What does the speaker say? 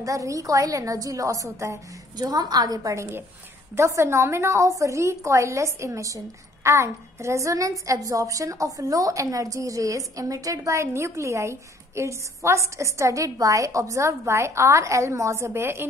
अंदर recoil energy loss होता है, जो हम आगे पढ़ेंगे। The phenomena of recoilless emission and resonance absorption of low energy rays emitted by nuclei is first studied by observed by R.L. Mossbacher in